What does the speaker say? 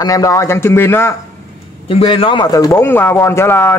Anh em đo chân pin đó, chân pin nó mà từ 4V trở lên.